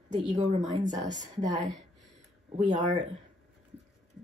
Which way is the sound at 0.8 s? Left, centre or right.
Right.